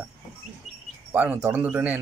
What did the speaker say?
பாருங்க, திறந்து விட்டோன்னே.